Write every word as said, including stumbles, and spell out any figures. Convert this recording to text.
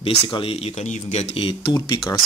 Basically, you can even get a toothpick or